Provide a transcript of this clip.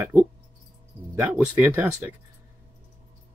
Oh, that was fantastic.